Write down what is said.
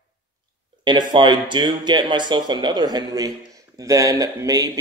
And if I do get myself another Henry, then maybe